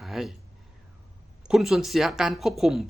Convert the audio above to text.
คุณสูญเสียการควบคุม